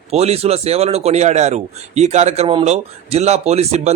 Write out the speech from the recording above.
పోలీసుల సేవలను కొనియాడారు. ఈ కార్యక్రమంలో జిల్లా పోలీస్ సిబ్బంది.